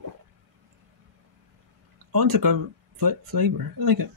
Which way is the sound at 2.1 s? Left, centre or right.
Right.